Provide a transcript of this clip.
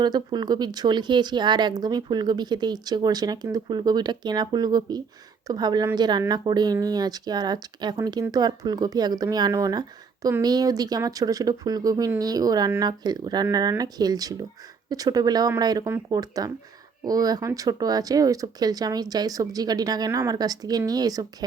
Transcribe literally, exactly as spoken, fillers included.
তো ফুলকপির ঝোল খেয়েছি, আর একদমই ফুলকপি খেতে ইচ্ছে করছে না, কিন্তু ফুলকপিটা কেনা ফুলকপি, তো ভাবলাম যে রান্না করে নিই আজকে। আর আজ এখন কিন্তু আর ফুলকপি একদমই আনবো না। তো মেয়ে ওদিকে আমার ছোটো ছোটো ফুলকপি নিয়ে ও রান্না রান্না রান্না খেলছিল। তো ছোটোবেলাও আমরা এরকম করতাম। ও এখন ছোটো আছে, ওইসব খেলছে। আমি যাই সবজি কাটি না কেন আমার কাছ থেকে নিয়ে এসব।